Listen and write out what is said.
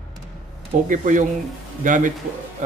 Okay po yung gamit po.